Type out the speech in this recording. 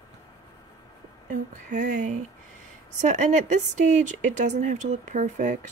Okay. So, and at this stage, it doesn't have to look perfect.